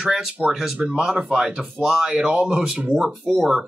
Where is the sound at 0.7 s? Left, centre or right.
Right.